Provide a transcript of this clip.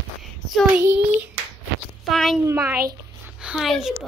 So he find my Heinz.